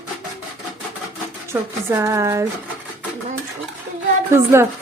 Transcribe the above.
Çok güzel. Ben çok güzel. Hızlı.